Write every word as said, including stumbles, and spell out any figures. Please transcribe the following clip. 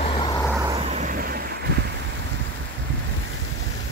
(no speech)